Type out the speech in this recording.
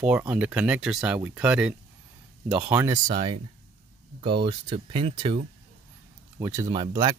On the connector side, we cut it. The harness side goes to pin 2, which is my black.